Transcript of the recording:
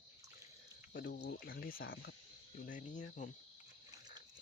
มาดูหลังที่สามครับ อยู่ในนี้นะผม